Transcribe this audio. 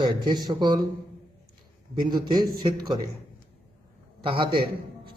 যে সকল বিন্দুতে ছেদ করে তাহাদের।